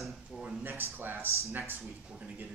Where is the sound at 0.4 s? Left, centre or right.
Right.